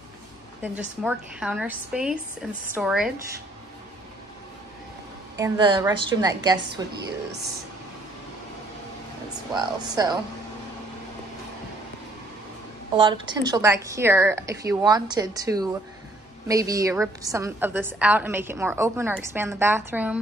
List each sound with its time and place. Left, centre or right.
0.6 s a woman's voice: centre
5.4 s a woman's voice: centre
9.6 s a woman's voice: centre
12.9 s a woman's voice: centre